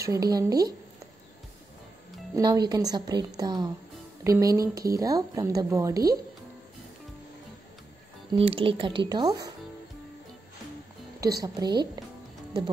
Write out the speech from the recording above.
Ready అండి. Now you can separate the remaining kheera from the body. Neatly cut it off to separate the